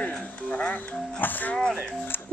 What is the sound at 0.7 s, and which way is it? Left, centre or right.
Music, left.